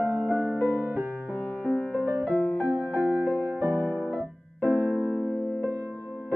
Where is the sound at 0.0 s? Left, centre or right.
Right.